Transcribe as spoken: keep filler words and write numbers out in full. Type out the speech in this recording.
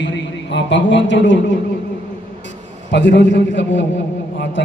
ఆ భగవంతుడు పది రోజుల క్రితము ఆ.